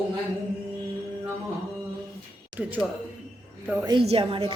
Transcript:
একটু জল। তো এই যে আমার।